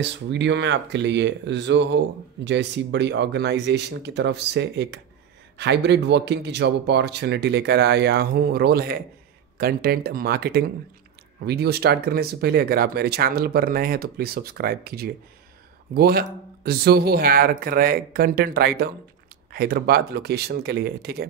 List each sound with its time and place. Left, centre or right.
0.0 s speech: right